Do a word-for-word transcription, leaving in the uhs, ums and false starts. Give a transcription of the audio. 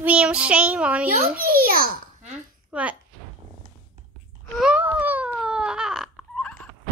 Liam, shame on you. Yogi! Huh? What?